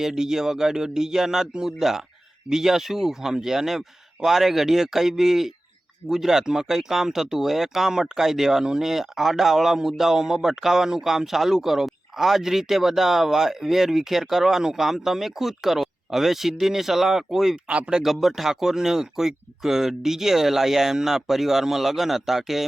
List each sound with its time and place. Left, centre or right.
0.0 s speech: centre
17.7 s speech: right
18.0 s speech: centre